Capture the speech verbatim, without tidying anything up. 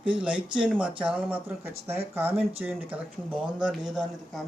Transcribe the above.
Please like చేయండి మా channel మాత్రం ఖచ్చితంగా కామెంట్ చేయండి, కలెక్షన్ బాగుందా లేదా అనేది కామెంట్.